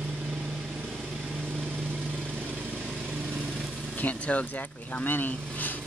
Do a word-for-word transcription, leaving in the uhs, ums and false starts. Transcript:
Can't tell exactly how many.